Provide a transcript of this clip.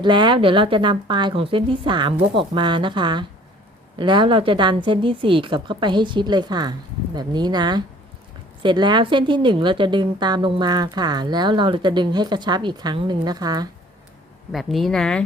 แล้วเดี๋ยวเราจะนำปลายของเส้นที่3วกออกมานะคะ แล้วเราจะดันเส้นที่4กลับเข้าไปให้ชิดเลยค่ะ แบบนี้นะ เสร็จแล้วเส้นที่1เราจะดึงตามลงมาค่ะ แล้วเราจะดึงให้กระชับอีกครั้งหนึ่งนะคะ แบบนี้นะ